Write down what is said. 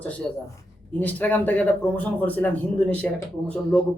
85,000। Instagram থেকে একটা promotion করেছিলাম, ইন্দোনেশিয়ার একটা প্রমোশন লোগো।